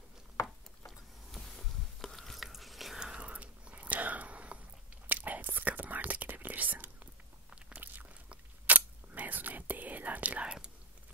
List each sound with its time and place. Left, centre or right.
0.4 s a sound: left
0.8 s biting: centre
3.0 s whispering: centre
7.7 s biting: right
8.3 s whispering: right